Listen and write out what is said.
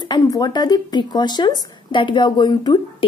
And what are the precautions that we are going to take?